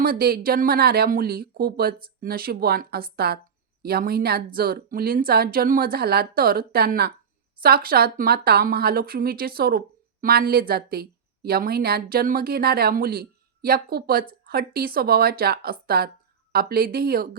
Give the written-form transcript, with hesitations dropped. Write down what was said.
मध्ये जन्मणाऱ्या मुली खूपच नशीबवान असतात. या महिन्यात जर मुलींचा जन्म झाला तर त्यांना साक्षात माता महालक्ष्मीचे स्वरूप मानले जाते. या महिन्यात जन्म घेणाऱ्या मुली या खूपच हट्टी स्वभावाच्या असतात. आपले ध्येय.